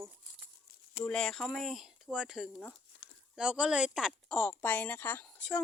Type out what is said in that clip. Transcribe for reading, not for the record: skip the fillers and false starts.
ดูแลเขาไม่ทั่วถึงเนาะ เราก็เลยตัดออกไปนะคะ ช่วง